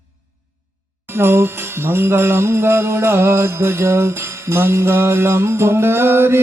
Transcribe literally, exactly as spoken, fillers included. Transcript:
Mangalam ગરુડધ્વજ Mangalam. પુંડરી.